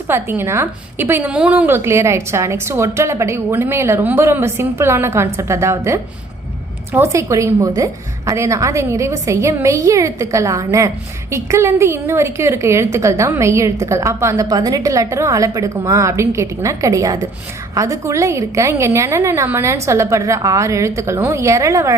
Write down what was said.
பார்த்தீங்கன்னா இப்போ இந்த மூணு உங்களுக்கு கிளியர் ஆயிடுச்சா? நெக்ஸ்ட் ஒற்றளபடை ஒன்றுமே இல்லை, ரொம்ப ரொம்ப சிம்பிளான கான்செப்ட். அதாவது ஓசை குறையும் போது அதே தான், அதை நிறைவு செய்ய மெய்யெழுத்துக்களான இக்கிலேருந்து இன்ன வரைக்கும் இருக்க எழுத்துக்கள் தான் மெய்யெழுத்துக்கள். அப்போ அந்த 18 லெட்டரும் அளப்பெடுக்குமா அப்படின்னு கேட்டிங்கன்னா கிடையாது. அதுக்குள்ளே இருக்க இங்கே நெனன நமனன்னு சொல்லப்படுற 6 எழுத்துக்களும் எரள.